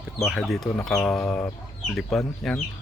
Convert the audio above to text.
Bahay dito nakalipan yan.